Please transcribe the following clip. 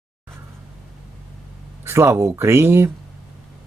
Слава Україні!